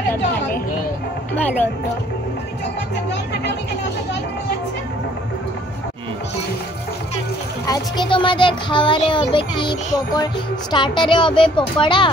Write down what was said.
তাহলে ভালো হতো। আজকে তোমাদের খাবারে হবে কি? পকোড়া, স্টার্টারে হবে পকোড়া।